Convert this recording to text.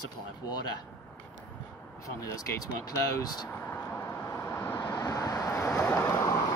Supply of water. If only those gates weren't closed.